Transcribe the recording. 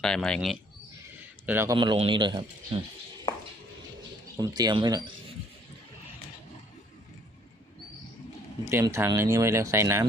ได้มาอย่างนี้ แล้วเราก็มาลงนี้เลยครับ ผมเตรียมไว้แล้ว ผมเตรียมถังอันนี้ไว้แล้วใส่น้ำ